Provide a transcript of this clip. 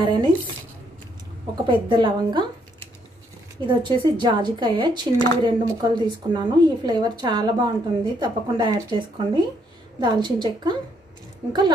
ఒక పెద్ద లవంగా, ఇది వచ్చేసి జాజికాయ చిన్నవి 2 ముక్కలు తీసుకున్నాను. ఈ ఫ్లేవర్ చాలా బాగుంటుంది, తప్పకుండా యాడ్ చేసుకోండి. దాల్చిన చెక్క, ఇంకా.